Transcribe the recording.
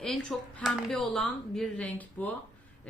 En çok pembe olan bir renk bu.